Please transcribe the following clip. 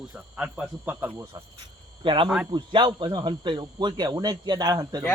છે અને પછી પકડવો છે. પેલા હું પૂછ્યા આવું, પછી હંતાઈ રહું. કોઈ કહેવું નહીં કે દાળ હંતાઈ રહું.